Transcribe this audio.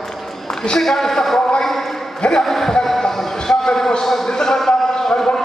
त्यसै कारण यस्ता कुरालाई धेरै हामी पछाडि स्टार्ट गरेको छ, दीर्घकालीन।